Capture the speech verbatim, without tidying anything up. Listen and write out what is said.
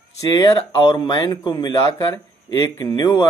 Chair और man को मिलाकर एक न्यू।